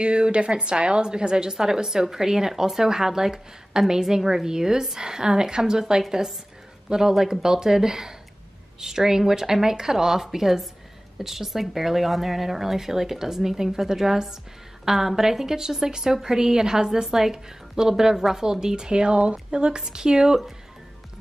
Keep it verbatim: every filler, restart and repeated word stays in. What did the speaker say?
Different styles because I just thought it was so pretty, and it also had like amazing reviews. Um, it comes with like this little like belted string, which I might cut off because it's just like barely on there and I don't really feel like it does anything for the dress. Um, but I think it's just like so pretty. It has this like little bit of ruffled detail. It looks cute.